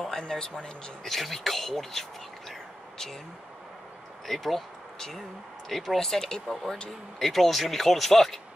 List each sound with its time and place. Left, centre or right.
0.2 s speech: left
1.0 s speech: centre
4.3 s speech: centre